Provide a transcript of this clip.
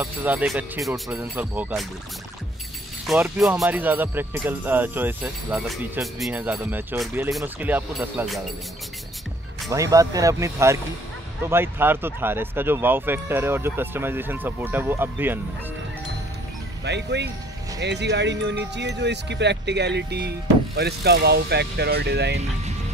सबसे ज़्यादा एक अच्छी रोड प्रेजेंस और भौकाल देती है। स्कॉर्पियो हमारी ज़्यादा प्रैक्टिकल चॉइस है, ज़्यादा फीचर्स भी हैं, ज़्यादा मैच्योर भी है, लेकिन उसके लिए आपको 10 लाख ज़्यादा देने पड़ते हैं। वहीं बात करें अपनी थार की, तो भाई थार तो थार है, इसका जो वाव फैक्टर है और जो कस्टमाइजेशन सपोर्ट है वो अब भी अनमैच्ड है। भाई कोई ऐसी गाड़ी नहीं होनी चाहिए जो इसकी प्रैक्टिकलिटी और इसका वाव फैक्टर और डिज़ाइन।